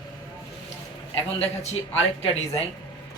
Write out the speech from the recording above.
এখন দেখাচ্ছি আরেকটা ডিজাইন।